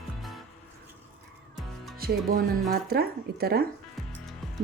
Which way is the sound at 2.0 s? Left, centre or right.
Right.